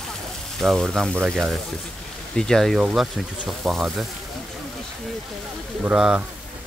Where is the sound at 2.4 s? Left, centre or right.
Centre.